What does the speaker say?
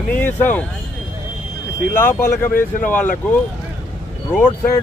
కనీసం శిలాఫలకం వేసిన వాళ్లకు రోడ్ సైడ్.